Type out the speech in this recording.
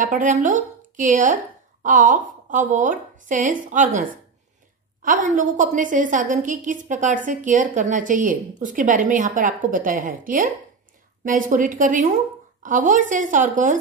क्या पढ़ रहे हैं हम लोग? Care of our sense organs. अब हम लोगों को अपने सेंस ऑर्गन की किस प्रकार से केयर करना चाहिए उसके बारे में यहाँ पर आपको बताया है। क्लियर? मैं इसको रीड कर रही हूँ। Our sense organs.